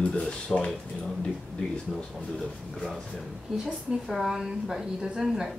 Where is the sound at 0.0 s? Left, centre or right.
Left.